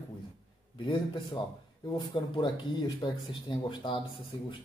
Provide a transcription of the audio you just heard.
Coisa. Beleza, pessoal? Eu vou ficando por aqui, eu espero que vocês tenham gostado. Se você gostou,